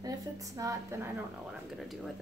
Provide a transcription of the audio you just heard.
And if it's not, then I don't know what I'm gonna do with it.